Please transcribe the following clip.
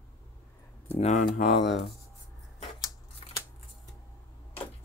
Non-holo.